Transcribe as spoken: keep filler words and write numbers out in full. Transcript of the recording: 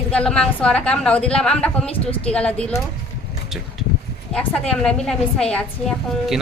গেল মাংস আর আমরাও দিলাম, আমরা মিষ্টি উষ্টি গেল দিল। ঠিক। একসাথে আমরা মিলামিশাই আছি এখন। কি?